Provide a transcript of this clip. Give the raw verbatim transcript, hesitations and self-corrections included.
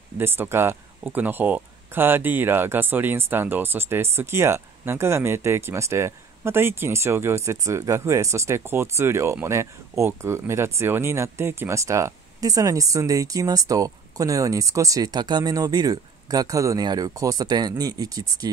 ですとか、奥の方、カーディーラー、ガソリンスタンド、そしてすき家なんかが見えてきまして、また一気に商業施設が増え、そして交通量もね、多く目立つようになってきました。で、さらに進んでいきますと、このように少し高めのビルが角にある交差点に行き着き。